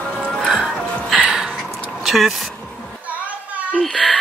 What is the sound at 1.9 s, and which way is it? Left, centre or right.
Vehicle, centre.